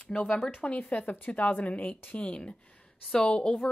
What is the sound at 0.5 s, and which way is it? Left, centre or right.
A woman's voice, left.